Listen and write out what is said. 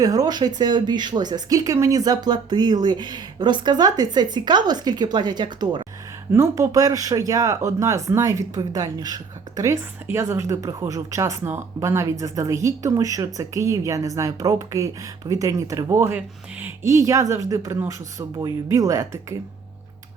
Грошей це обійшлося, скільки мені заплатили. Розказати це цікаво, скільки платять актори. Ну, по-перше, я одна з найвідповідальніших актрис. Я завжди приходжу вчасно, ба навіть заздалегідь, тому що це Київ, я не знаю, пробки, повітряні тривоги. І я завжди приношу з собою білетики.